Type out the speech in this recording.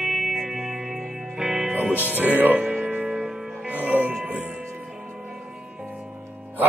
I was still awake.